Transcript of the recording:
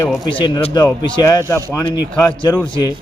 ઓફિસે, નર્મદા ઓફિસે આવ્યા હતા. પાણીની ખાસ જરૂર છે.